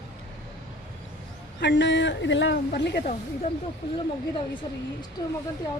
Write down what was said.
ಹಣ್ಣು ಇದೆಲ್ಲ ಬರ್ಲಿಕ್ಕತ್ತಾವ. ಇದಂತೂ ಫುಲ್ ಮೊಗ್ಗಿದಾವೆ ಈ ಸರಿ. ಇಷ್ಟು ಮೊಗ್ಗಂತೂ ಯಾವ.